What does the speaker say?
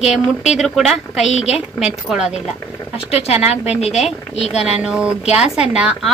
ಮುಟ್ಟಿದ್ರು ಕೂಡ ಕೈಗೆ ಮೆತ್ಕೊಳ್ಳೋದಿಲ್ಲ, ಅಷ್ಟು ಚೆನ್ನಾಗಿ ಬೆಂದಿದೆ. ಈಗ ನಾನು ಗ್ಯಾಸನ್ನು